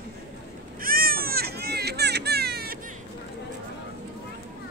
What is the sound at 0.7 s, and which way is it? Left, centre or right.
Baby cry, right.